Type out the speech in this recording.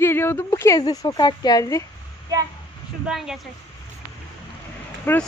Geliyordu. Bu kez de sokak geldi. Gel şuradan geçelim. Burası.